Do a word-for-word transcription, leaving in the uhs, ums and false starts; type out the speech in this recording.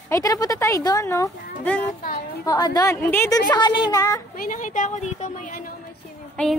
Ay, tara punta tayo doon, no? Doon. Oo, doon. Hindi, doon sa kanina. May nakita ko dito, may ano, may swimming pool. Ayun.